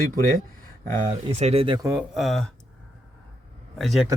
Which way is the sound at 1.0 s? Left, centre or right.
Right.